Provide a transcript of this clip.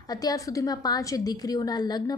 અત્યાર સુધીમાં 5 દીકરીઓના લગ્ન.